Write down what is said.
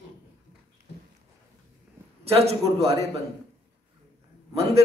Church गुरुद्वारे बंद, मंदिर।